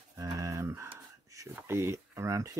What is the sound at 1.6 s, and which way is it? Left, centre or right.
Speech, right.